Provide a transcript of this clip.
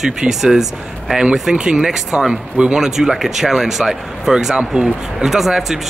Two pieces, and we're thinking next time we want to do like a challenge, like for example, and it doesn't have to